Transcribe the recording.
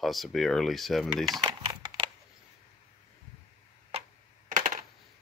Possibly early 70s.